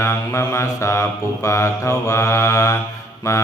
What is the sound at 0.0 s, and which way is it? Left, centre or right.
Mantra, left.